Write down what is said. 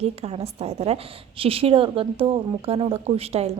ಕಾಣಿಸ್ತಾ ಇದ್ದಾರೆ. ಶಿಶಿರ್ ಅವ್ರಿಗಂತೂ ಅವ್ರ ಮುಖ ನೋಡೋಕ್ಕೂ ಇಷ್ಟ ಇಲ್ಲ.